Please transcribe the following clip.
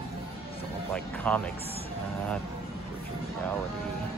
Some look like comics. Virtual reality.